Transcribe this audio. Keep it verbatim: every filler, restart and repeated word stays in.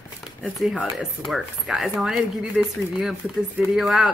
Let's see how this works, guys. I wanted to give you this review and put this video out.